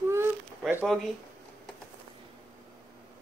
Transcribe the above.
Right, Bogey?